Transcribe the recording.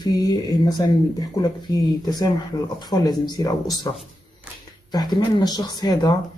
في مثلا بيحكوا لك في تسامح للأطفال لازم يصير أو أسرة، فاحتمال إن الشخص هذا.